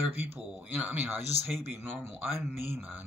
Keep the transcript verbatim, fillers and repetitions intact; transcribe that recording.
people. You know what I mean? I just hate being normal. I'm me, man.